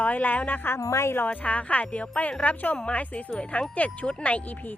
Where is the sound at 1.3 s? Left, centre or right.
Left.